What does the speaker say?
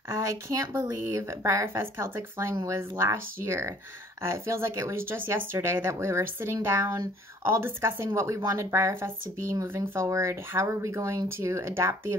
I can't believe BreyerFest Celtic Fling was last year. It feels like it was just yesterday that we were sitting down, all discussing what we wanted BreyerFest to be moving forward. How are we going to adapt the